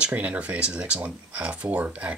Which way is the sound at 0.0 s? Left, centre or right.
Right.